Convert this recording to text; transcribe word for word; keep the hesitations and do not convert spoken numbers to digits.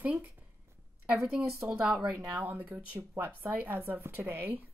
I think everything is sold out right now on the GoCheap website as of today.